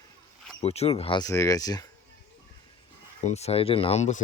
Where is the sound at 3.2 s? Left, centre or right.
Left.